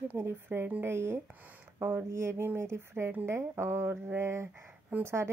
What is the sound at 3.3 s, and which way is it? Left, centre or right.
Speech, right.